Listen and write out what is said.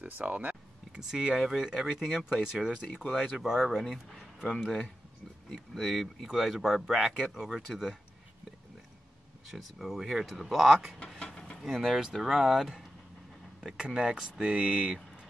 This all now. You can see I have everything in place here. There's the equalizer bar running from the equalizer bar bracket over to the over here to the block, and there's the rod that connects the